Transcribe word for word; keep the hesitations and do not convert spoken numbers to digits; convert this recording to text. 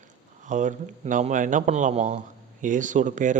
அவர் நாம் என்ன பண்ணலாமா? இயேசுவோட பேரை.